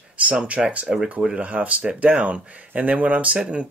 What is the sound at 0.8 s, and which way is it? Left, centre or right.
Speech, centre.